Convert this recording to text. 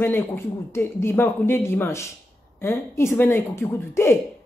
Ekoki kutu te, bakunde dimanche, hein? Une semaine ekoki kutu te.